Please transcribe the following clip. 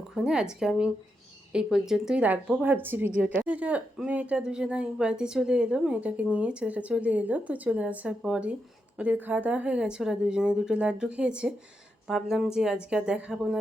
ওখানে আজকে আমি এই পর্যন্তই রাখবো ভাবছি ভিডিওটা। সেটা মেয়েটা দুজনাই বাড়িতে চলে এলো, মেয়েটাকে নিয়ে ছেলেটা চলে এলো। তো চলে আসার পরই ওদের খাওয়া দাওয়া হয়ে গেছে, ওরা দুজনে দুটো লাড্ডু খেয়েছে। ভাবলাম যে আজকে আর দেখাবো না।